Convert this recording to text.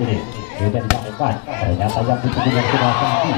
Ini sudah dilakukan, ternyata yang dipukul yang sudah.